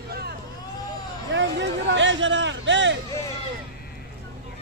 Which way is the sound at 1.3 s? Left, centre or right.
Right.